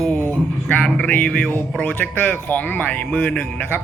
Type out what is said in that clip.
การรีวิวโปรเจคเตอร์ของใหม่มือหนึ่งนะครับ